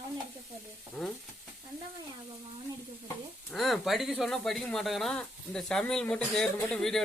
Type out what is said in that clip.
படிக்க சொன்னா படிக்க மாட்டேங்கிறான். இந்த சமையல் மட்டும் செய்யறது மட்டும் வீடியோ.